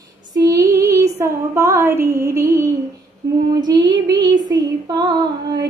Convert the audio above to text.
C ସବାରି ମୁଁ ଯିବି ସେ ପାରି।